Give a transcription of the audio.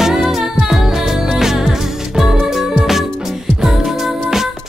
La la la la la. La la la la la. La la la la.